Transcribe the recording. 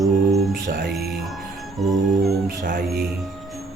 Om Sai, Om Sai.